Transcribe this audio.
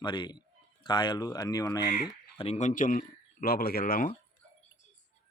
మరి కాయలు అన్నీ ఉన్నాయండి. మరి ఇంకొంచెం లోపలికి వెళ్దాము.